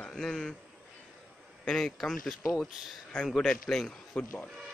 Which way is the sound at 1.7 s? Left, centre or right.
Centre.